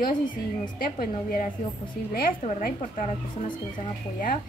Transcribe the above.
Dios y sin usted pues no hubiera sido posible esto, ¿verdad? Y por todas las personas que nos han apoyado.